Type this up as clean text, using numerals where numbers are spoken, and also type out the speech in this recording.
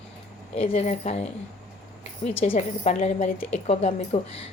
ఏదైనా కానీ మీ చేసేటువంటి పనులను మరింత ఎక్కువగా మీకు.